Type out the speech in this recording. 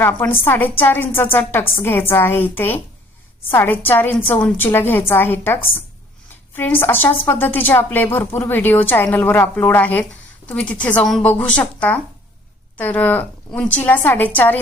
आपण 4.5 इंचाचा टक्स घ्यायचा आहे. इथे 4.5 इंच उंचीला घ्यायचा आहे टक्स. फ्रेंड्स, अशाच पद्धतीचे आपले भरपूर व्हिडिओ चॅनलवर अपलोड आहेत, तुम्ही तिथे जाऊन बघू शकता. तर उंचीला 4.5.